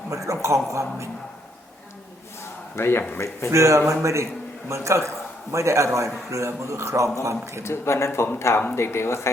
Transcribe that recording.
มันต้องครองความเหม็น และอย่างไม่ เกลือมันไม่ได้มันก็ไม่ได้อร่อยเกลือมันก็ครองความเค็ม วันนั้นผมถามเด็กๆว่าใคร